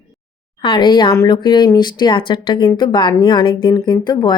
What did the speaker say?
আর এই আমলকির এই মিষ্টি আচারটা কিন্তু বানিয়ে অনেক দিন কিন্তু।